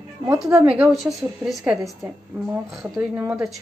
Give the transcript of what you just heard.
Мо туда мега оча сюрприз кардестем. Мо худои мода.